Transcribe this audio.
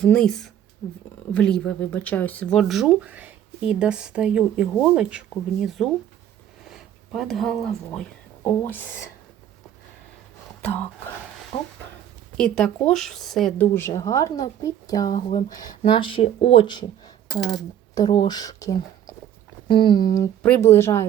Вниз, вліве, вибачаюсь, воджу і достаю иголочку внизу під головою. Ось так. Оп. І також все дуже гарно підтягуємо. Наші очі трошки приближаються.